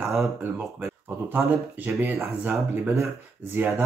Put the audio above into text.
العام المقبل. وتطالب جميع الأحزاب لمنع زيادات.